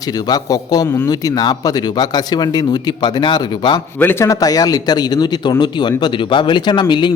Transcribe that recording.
രൂപ, കൊക്കോ 340 രൂപ, കശുവണ്ടി 116 രൂപ, വെളിച്ചെണ്ണ തയ്യാർ ലിറ്റർ 299 രൂപ, വെളിച്ചെണ്ണ മില്ലിംഗ്.